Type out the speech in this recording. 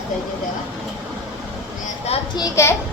जय जय देवा. आणि आता ठीक आहे.